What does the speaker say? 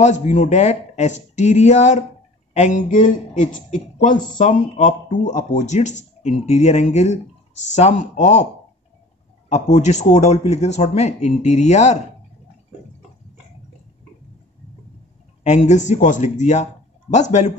We know that exterior angle is equal sum of two opposites interior angle, sum of opposites को OPP लिख देते short में, interior angles की cos लिख दिया, बस वैल्यू।